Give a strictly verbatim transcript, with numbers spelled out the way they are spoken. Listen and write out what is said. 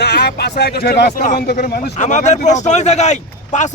যে রাস্তা বন্ধ করে মানুষ আমাদের প্রশ্ন ওই জায়গায়। পাঁচ।